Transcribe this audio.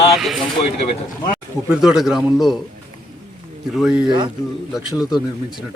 ముప్పిరితోట గ్రామంలో 25 లక్షలతో నిర్మించిన.